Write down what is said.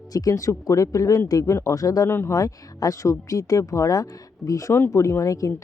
Chicken soup করে ফেলবেন, দেখবেন অসাধারণ হয়। আর সবজিতে ভরা ভীষণ পরিমাণে কিন্তু।